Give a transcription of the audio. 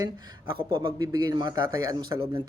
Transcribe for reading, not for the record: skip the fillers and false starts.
Ako po magbibigay ng mga tatayaan mo sa loob ng